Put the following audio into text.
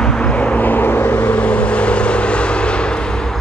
(no speech)